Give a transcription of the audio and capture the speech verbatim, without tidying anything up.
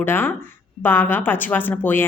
కూడా బాగా పచ్చివాసన పోయే.